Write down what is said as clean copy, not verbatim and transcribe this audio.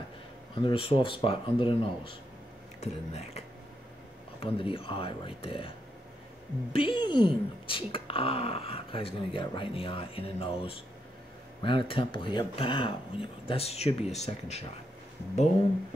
Under a soft spot, under the nose, to the neck, up under the eye right there. Bing! Chink, ah! Guy's gonna get it right in the eye, in the nose. Round the temple here, bow. That should be a second shot. Boom.